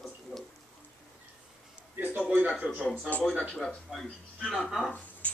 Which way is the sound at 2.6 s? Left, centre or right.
Centre.